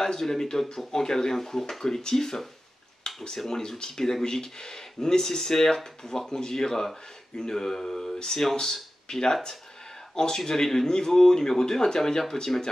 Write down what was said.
De la méthode pour encadrer un cours collectif. Donc c'est vraiment les outils pédagogiques nécessaires pour pouvoir conduire une séance Pilates. Ensuite, vous avez le niveau numéro 2, intermédiaire petit matériel.